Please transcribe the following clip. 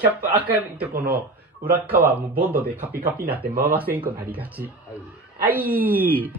キャップ赤いとこの裏側もボンドでカピカピなって回せんくなりがち。はい。